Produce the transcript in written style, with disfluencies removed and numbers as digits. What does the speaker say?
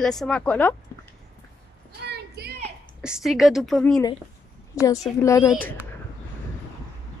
Lăsăm acolo. Strigă după mine. Ia să vi-l arăt.